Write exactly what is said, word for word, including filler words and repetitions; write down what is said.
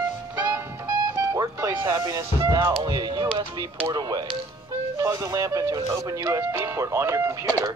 Workplace happiness is now only a U S B port away. Plug the lamp into an open U S B port on your computer.